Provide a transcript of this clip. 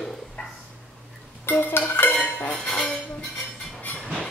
These are.